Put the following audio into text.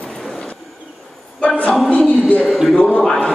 But something is there, we don't know what.